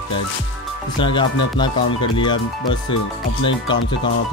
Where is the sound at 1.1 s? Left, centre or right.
Centre.